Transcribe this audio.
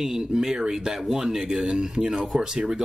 Married that one nigga, and, you know, of course, here we go.